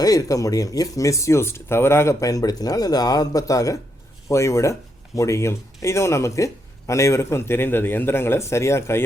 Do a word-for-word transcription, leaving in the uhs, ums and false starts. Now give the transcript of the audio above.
இருக்க முடியும். If misused, தவறாக பயன்படுத்தினால் அது ஆபத்தாக போய்விட முடியும். இதுவும் நமக்கு அனைவருக்கும் தெரிந்தது. எந்திரங்களை சரியாக கை.